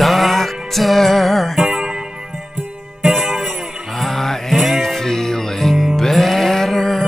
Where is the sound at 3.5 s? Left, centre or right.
Centre.